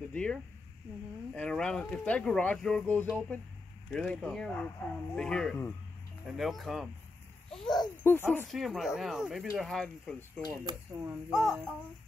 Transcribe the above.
The deer, and around, if that garage door goes open, here they come. The deer will come. They hear it, and they'll come. I don't see them right now. Maybe they're hiding for the storm. The storm, yeah.